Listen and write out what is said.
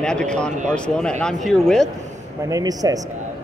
MagicCon Barcelona, and I'm here with... My name is Cesc.